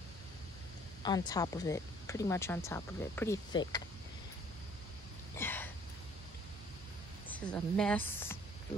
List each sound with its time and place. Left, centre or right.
1.0 s speech: centre
5.3 s a sound: centre
7.2 s speech: centre